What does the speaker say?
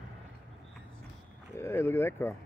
Hey, look at that car.